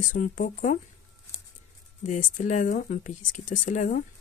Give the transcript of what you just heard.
Un poco de este lado, un pellizquito de este lado.